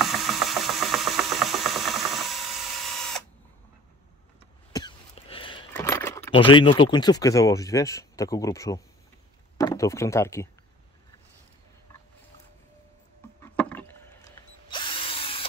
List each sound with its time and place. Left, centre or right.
0.0 s engine: centre
4.7 s a sound: centre
5.7 s speech: centre
13.4 s drill: centre